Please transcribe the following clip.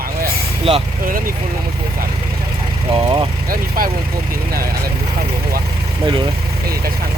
างไว้อะ เหรอ เออแล้วมีคนลงมาโทรศัพท์ อ๋อ แล้วมีป้ายวงกลมติดข้างในอะไรไม่รู้ข้างหลวงปะวะ ไม่รู้นะ ไอ้ตาช่าง